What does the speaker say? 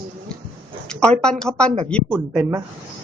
อ้อยปั้นข้าวปั้นแบบญี่ปุ่นเป็นมะ